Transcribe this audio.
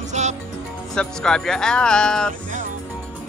Up. Subscribe your ass.